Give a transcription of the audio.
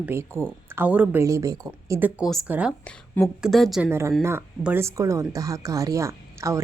ಬೇಕು, ಅವರು ಬೆಳಿಬೇಕು. ಇದಕ್ಕೋಸ್ಕರ ಮುಗ್ಧ ಜನರನ್ನು ಬಳಸ್ಕೊಳ್ಳುವಂತಹ ಕಾರ್ಯ.